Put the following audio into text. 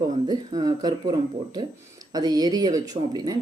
இப்போ வந்து கற்பூரம் போட்டு அதை எரிய வச்சோம் அப்படின்னா.